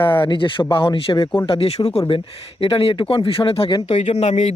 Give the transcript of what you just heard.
নিজস্ব বাহন হিসেবে কোনটা দিয়ে শুরু করবেন, এটা নিয়ে একটু কনফিউশনে থাকেন। তো এই জন্য আমি এই